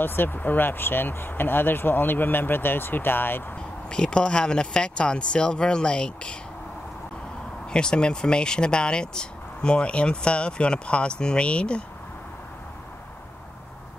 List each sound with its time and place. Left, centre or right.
0.0 s speech: left
3.9 s speech: centre
7.7 s speech: centre